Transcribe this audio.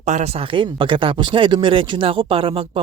Para sa akin. Pagkatapos nga ay dumiretso na ako para magpa